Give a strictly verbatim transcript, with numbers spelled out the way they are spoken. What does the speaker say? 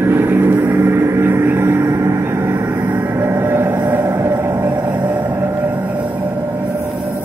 (no speech)